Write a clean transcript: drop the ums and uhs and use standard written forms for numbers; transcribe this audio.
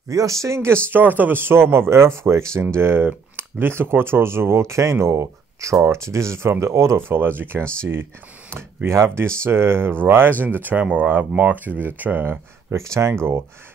We are seeing a start of a swarm of earthquakes in the Litli Hrútur volcano chart. This is from the Odfjell, as you can see. We have this rise in the tremor. I've marked it with a rectangle.